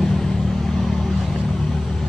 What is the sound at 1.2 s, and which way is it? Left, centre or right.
Vehicle, centre.